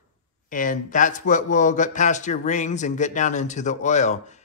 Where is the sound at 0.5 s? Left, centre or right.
Left.